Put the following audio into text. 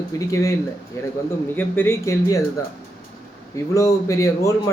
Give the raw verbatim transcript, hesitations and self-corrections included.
பிடிக்கவே இல்லை. எனக்கு வந்து மிகப்பெரிய கேள்வி அதுதான். இவ்வளோ பெரிய ரோல்.